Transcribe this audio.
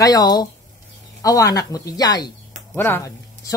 Kayo, awanak met idiay. Wala. So,